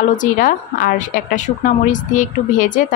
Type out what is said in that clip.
কালো জিরা আর একটা শুকনা মরিচ দিয়ে একটু ভেজে।